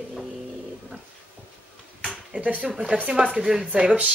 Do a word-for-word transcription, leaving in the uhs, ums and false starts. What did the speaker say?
Видно. Это все, это все маски для лица. И вообще.